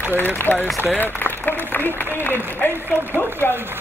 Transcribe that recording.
Ers Majestät. Och det sitter en som tuggar.